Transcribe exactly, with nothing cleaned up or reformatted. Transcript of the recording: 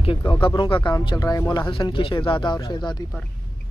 के कब्रों का काम चल रहा है मौला हसन की शहज़ादा और शहज़ादी पर।